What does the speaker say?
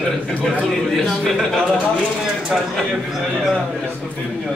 Παραλάβουμε καλή ευημερία για το Πίμνιο.